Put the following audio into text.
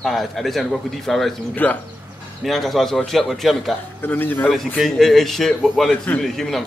A ade kyɛn no kɔkɔdi fried rice mu dwa. Me ankasa sɛ wɔtua me ka. Ɛna ne nyinaa ɛna sika yi ɛhyɛ wallet yi mu na ɛhyɛ mu nam.